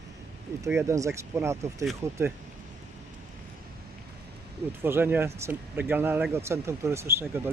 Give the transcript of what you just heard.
I to jeden z eksponatów tej huty. Utworzenie Regionalnego Centrum Turystycznego.